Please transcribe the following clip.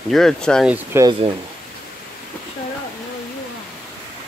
You're a Chinese peasant. Shut up. No, you are.